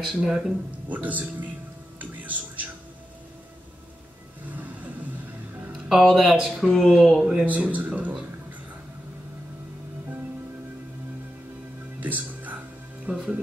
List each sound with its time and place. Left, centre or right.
0.1 s speech: centre
0.8 s speech: centre
2.0 s music: centre
5.9 s speech: centre
7.4 s speech: centre
12.0 s music: centre
13.0 s speech: centre